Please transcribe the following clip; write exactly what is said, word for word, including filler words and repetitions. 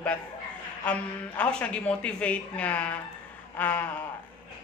But um ako siyang gi-motivate nga uh,